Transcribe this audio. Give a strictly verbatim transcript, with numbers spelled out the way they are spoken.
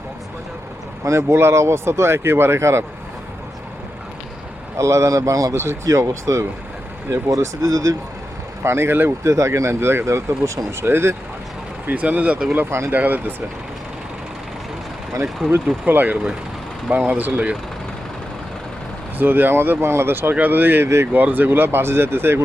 মানে বোলার অবস্থা তো একেবারে খারাপ। আল্লাহ জানে বাংলাদেশের কি অবস্থা হবে। এই পরিস্থিতি যদি পানি খেলে উঠতে থাকে, নামতে থাকে, তাহলে তো বহু সমস্যা। এই যে পিছনে যতগুলো পানি দেখা যাইতেছে, মানে খুবই দুঃখ লাগে ভাই বাংলাদেশের লেগে। যদি আমাদের বাংলাদেশ সরকার যদি এই যে ঘর যেগুলো বাঁচে যাইতেছে এগুলো।